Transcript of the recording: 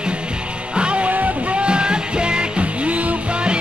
I will protect you, but.